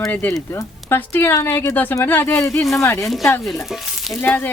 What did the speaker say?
ಎದ್ದೇಳಿತು. ಫಸ್ಟಿಗೆ ನಾನು ಹೇಗೆ ದೋಸೆ ಮಾಡಿದೆ ಅದೇ ರೀತಿ ಇನ್ನು ಮಾಡಿ, ಎಂತ ಆಗುದಿಲ್ಲ. ಎಲ್ಲಿಯಾದ್ರೂ.